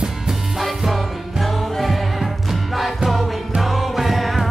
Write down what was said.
Life going nowhere, life going nowhere.